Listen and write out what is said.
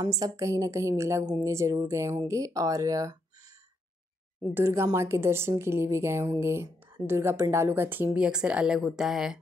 हम सब कहीं ना कहीं मेला घूमने ज़रूर गए होंगे और दुर्गा माँ के दर्शन के लिए भी गए होंगे। दुर्गा पंडालों का थीम भी अक्सर अलग होता है।